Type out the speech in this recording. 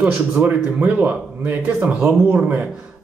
Того, щоб зварити мило, не якесь там гламурне.